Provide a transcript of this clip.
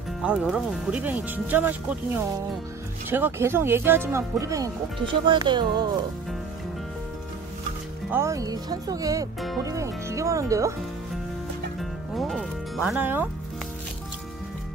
아, 여러분, 보리뱅이 진짜 맛있거든요. 제가 계속 얘기하지만 보리뱅이 꼭 드셔봐야 돼요. 아, 이 산속에 보리뱅이 되게 많은데요? 오, 많아요?